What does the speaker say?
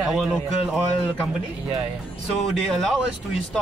Our local oil company. So they allow us to install.